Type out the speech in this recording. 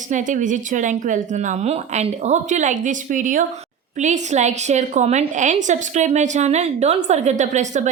అయితే visit చేయడానికి వెళ్తున్నాము. And hope you like this video. Please like, share, comment and subscribe my channel. Don't forget the press the